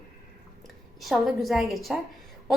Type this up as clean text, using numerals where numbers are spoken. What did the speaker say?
İnşallah güzel geçer.